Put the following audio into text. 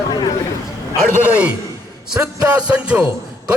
അടുത്തതായി ശ്രദ്ധ സഞ്ജു.